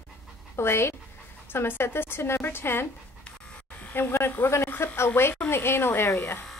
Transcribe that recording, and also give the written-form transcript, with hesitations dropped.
blade. So I'm going to set this to number 10, and we're going to clip away from the anal area.